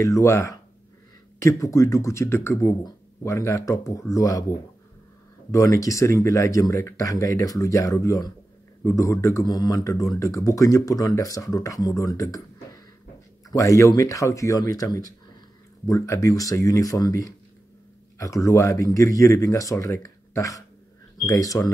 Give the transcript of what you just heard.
Loi, képp kuy dugg ci dëkk boobu war ngaa topp loi boobu. Doone ci sëriñ bi laa jëm rek tax ngay def lu jaarut yoon. Lu doxul dëgg moom mënta doon dëgg. Bu ko ñëpp doon def sax du tax mu doon dëgg. Waaye yow mi taxaw ci yoon wi tamit, bul abiw sa uniforme bi ak loi bi ngir yére bi nga sol rek tax ngay sonn.